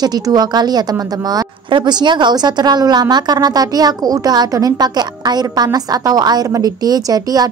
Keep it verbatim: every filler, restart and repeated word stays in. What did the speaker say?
Jadi dua kali ya teman-teman. Rebusnya nggak usah terlalu lama karena tadi aku udah adonin pakai air panas atau air mendidih, jadi.